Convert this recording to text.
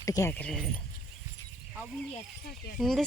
கேட்குறது. இந்த.